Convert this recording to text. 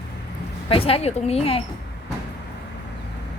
ไฟแช็กอยู่ตรงนี้ไง